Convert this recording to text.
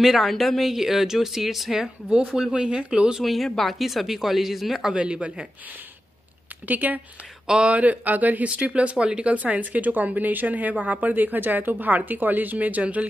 Miranda में जो seats हैं वो फुल हुई हैं, क्लोज हुई हैं, बाकी सभी कॉलेजेस में अवेलेबल हैं, ठीक है। और अगर history plus political science के जो कॉम्बिनेशन है वहाँ पर देखा जाए तो भारती कॉलेज में जनरल